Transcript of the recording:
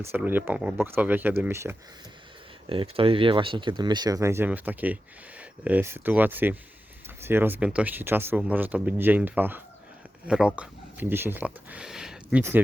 Celu nie pomógł, bo kto wie, kiedy my się, kto wie właśnie, kiedy my się znajdziemy w takiej sytuacji, w tej rozpiętości czasu, może to być dzień, dwa, rok, 50 lat. Nic nie